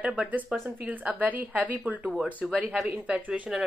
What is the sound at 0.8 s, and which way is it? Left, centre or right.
A woman's voice, right.